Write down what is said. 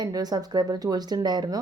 എന്റെ ഒരു സബ്സ്ക്രൈബർ ചോദിച്ചിട്ടുണ്ടായിരുന്നു.